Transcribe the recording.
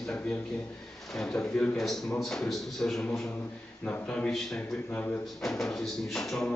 Tak wielka jest moc Chrystusa, że może On naprawić nawet najbardziej zniszczoną.